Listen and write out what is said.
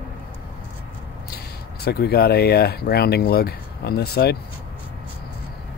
Looks like we got a grounding lug on this side.